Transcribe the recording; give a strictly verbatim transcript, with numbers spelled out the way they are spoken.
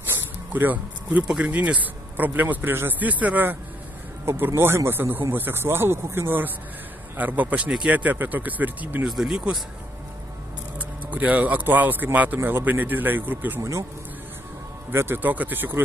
Kurio, kurių pagrindinis problemos priežastis yra paburnojimas ant homoseksualų kokių nors, arba pašnekėti apie tokius vertybinius dalykus, kurie aktualūs, kaip matome, labai nedidelei grupei žmonių, vietoj to, kad iš tikrųjų.